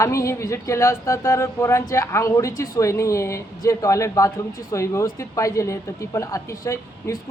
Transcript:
आम्ही ही व्हिजिट केलं असता तर पोरांच्या आंघोळीची सोय नाही आहे, जे टॉयलेट बाथरूमची सोय व्यवस्थित पाहिजे तर ती पण अतिशय.